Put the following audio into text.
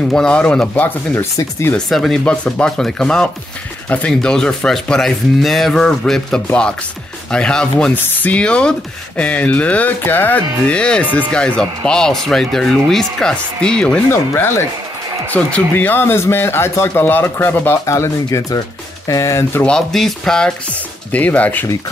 One auto in a box. I think they're 60 to 70 bucks a box when they come out. I think those are fresh, but I've never ripped a box. I have one sealed, and look at this. This guy is a boss right there. Luis Castillo in the relic. So to be honest, man, I talked a lot of crap about Allen and Ginter, and throughout these packs, they've actually